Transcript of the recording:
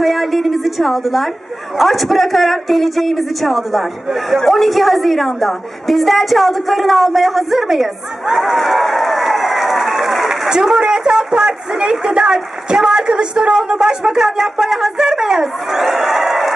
Hayallerimizi çaldılar, aç bırakarak geleceğimizi çaldılar. 12 Haziran'da bizden çaldıklarını almaya hazır mıyız? Cumhuriyet Halk Partisi'ni iktidar, Kemal Kılıçdaroğlu'nu başbakan yapmaya hazır mıyız?